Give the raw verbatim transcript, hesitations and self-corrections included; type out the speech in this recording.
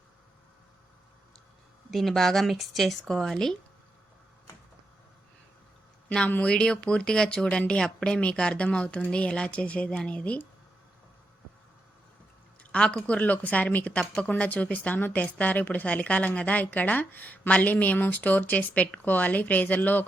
దీన్ని బాగా మిక్స్ చేసుకోవాలి. నా వీడియో పూర్తిగా చూడండి, అప్పుడే మీకు అర్థమవుతుంది ఎలా చేసేది అనేది. ఆకుకూరలు ఒకసారి మీకు తప్పకుండా చూపిస్తాను, తెస్తారు. ఇప్పుడు చలికాలం కదా, ఇక్కడ మళ్ళీ మేము స్టోర్ చేసి పెట్టుకోవాలి ఫ్రీజర్లో.